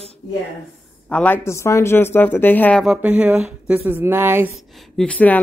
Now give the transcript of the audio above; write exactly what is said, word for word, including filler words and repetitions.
Yes. I like this furniture and stuff that they have up in here. This is nice. You can sit down.